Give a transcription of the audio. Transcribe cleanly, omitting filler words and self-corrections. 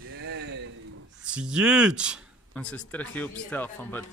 It's huge. Ons is terug hier op stel van wat.